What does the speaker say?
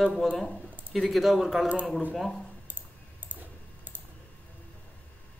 போதும். இதுக்கு ஏதாவது ஒரு கலர் ஒன்று கொடுப்போம்.